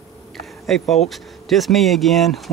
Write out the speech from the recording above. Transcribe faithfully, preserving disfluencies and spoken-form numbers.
Hey folks, just me again.